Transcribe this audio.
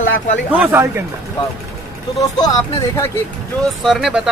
लाख वाली 2 साल के अंदर। तो दोस्तों आपने देखा कि जो सर ने बताया।